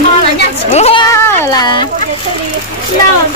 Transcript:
Là.